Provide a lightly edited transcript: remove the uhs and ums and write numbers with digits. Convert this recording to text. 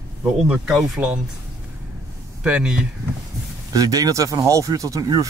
Waaronder Kaufland, Penny. Dus ik denk dat we even een half uur tot een uur